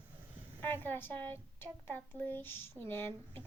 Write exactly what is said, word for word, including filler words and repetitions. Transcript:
Arkadaşlar, çok tatlış. Yine.